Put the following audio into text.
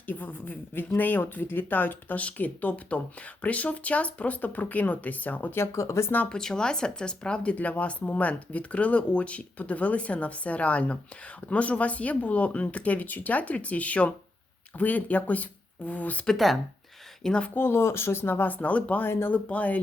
І від неї от відлітають пташки. Тобто прийшов час просто прокинутися. От як весна почалася, це справді для вас момент. Відкрили очі, подивилися на все реально. От може, у вас є було таке відчуття, тільці, що ви якось спите, і навколо щось на вас налипає, налипає.